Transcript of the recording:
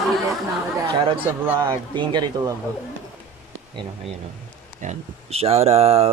Didn't know that. Shoutout sa vlog. Tingin ka rito, love. Ayan o, ayan o. Ayan. Shoutout.